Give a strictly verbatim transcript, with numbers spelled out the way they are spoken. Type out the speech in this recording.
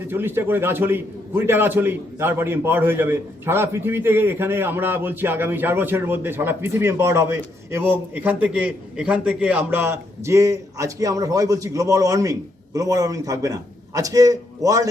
চল্লিশটা করে গাছ হলেই, কুড়িটা গাছ হলেই তার বাড়ি এম্পাওয়ার্ড হয়ে যাবে। সারা পৃথিবীতে এখানে আমরা বলছি আগামী চার বছরের মধ্যে সারা পৃথিবী এম্পাওয়ার্ড হবে। এবং এখান থেকে এখান থেকে আমরা যে আজকে আমরা সবাই বলছি global warming, global warming থাকবে না। আজকে ওয়ার্ল্ড।